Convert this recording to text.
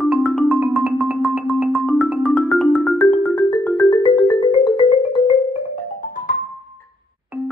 (no speech)